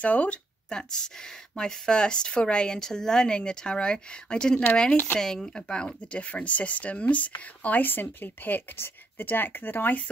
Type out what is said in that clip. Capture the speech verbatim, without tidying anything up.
Old. That's my first foray into learning the tarot. I didn't know anything about the different systems. I simply picked the deck that I thought